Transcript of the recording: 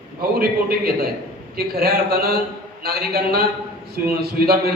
भाऊ रिपोर्टिंग घेत आहेत की खऱ्या अर्थानं नागरिकांना सुविधा मिळत.